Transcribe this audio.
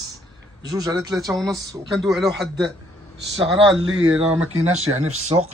2 على 3.5. وكندوي على واحد الشعرة اللي راه ما كايناش يعني في السوق.